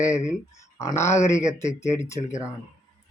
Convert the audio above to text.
பெயரில் அநாகரிகத்தை தேடிச் செல்கிறான்.